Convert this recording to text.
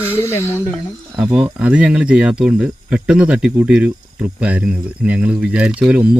കൂടുതൽ എമൗണ്ട് വേണം. അപ്പോൾ അത് ഞങ്ങൾ ചെയ്യാത്തതുകൊണ്ട് പെട്ടെന്ന് തട്ടിക്കൂട്ടിയൊരു ട്രിപ്പായിരുന്നു ഇത്. ഞങ്ങൾ വിചാരിച്ച പോലെ ഒന്നും.